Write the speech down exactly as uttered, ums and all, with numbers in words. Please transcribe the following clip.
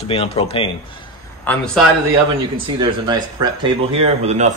To be on propane. On the side of the oven, you can see there's a nice prep table here with enough